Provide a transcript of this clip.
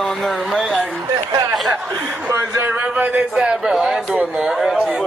On there, man. Boy, Jay, right by that side, bro. I ain't doing nothing.